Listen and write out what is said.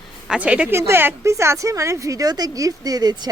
আচ্ছা, এটা কিন্তু এক পিস আছে, মানে ভিডিওতে গিফট দিয়ে দিচ্ছে।